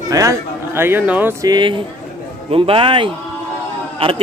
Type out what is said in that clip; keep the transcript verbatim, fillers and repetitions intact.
Ayan, ayun oh, si Bombay.